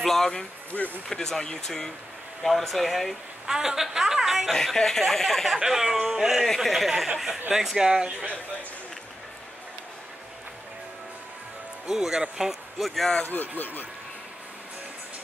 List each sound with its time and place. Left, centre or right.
0.0 s speech: centre
3.4 s speech: centre
4.5 s speech: centre
5.6 s speech: centre
11.9 s speech: centre
13.2 s speech: left